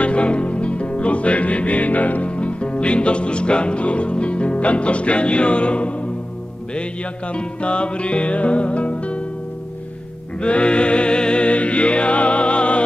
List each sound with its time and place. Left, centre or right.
0.0 s music: left
2.3 s music: left
7.3 s music: left
10.4 s music: left